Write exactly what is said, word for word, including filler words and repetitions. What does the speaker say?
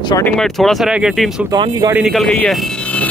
Starting point थोड़ा सा रह गया, टीम सुल्तान की गाड़ी निकल गई है।